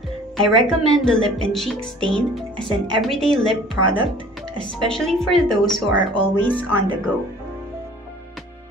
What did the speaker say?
I recommend the Lip and Cheek Stain as an everyday lip product, especially for those who are always on the go.